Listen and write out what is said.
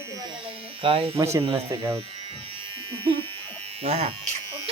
काय? मशीन नसते काय होत. हा.